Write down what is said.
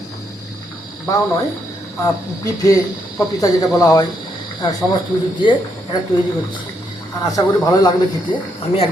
বাও নয়, পিঠে পপিতা যেটা বলা হয়, সমস্ত কিছু দিয়ে এটা তৈরি করছি। আশা করি ভালো লাগবে খেতে। আমি।